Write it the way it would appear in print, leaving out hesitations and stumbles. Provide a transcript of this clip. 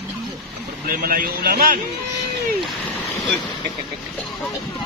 Ang problema na yung ulaman.